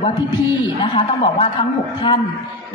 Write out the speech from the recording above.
ว่าพี่ๆนะคะ ต้องบอกว่าทั้ง 6 ท่าน